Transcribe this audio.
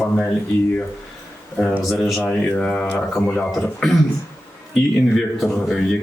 Панель і заряджає акумулятор. І інвертор,